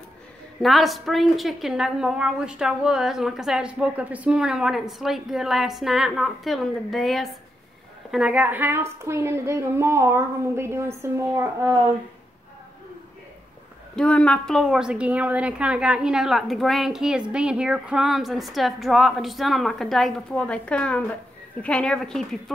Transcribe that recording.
Not a spring chicken no more. I wished I was. And like I said, I just woke up this morning. I didn't sleep good last night. Not feeling the best. And I got house cleaning to do tomorrow. I'm going to be doing some more, doing my floors again. Where they kind of got, you know, like the grandkids being here, crumbs and stuff drop. I just done them like a day before they come, but you can't ever keep your floor.